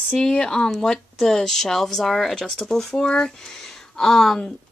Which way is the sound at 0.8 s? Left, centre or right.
Centre.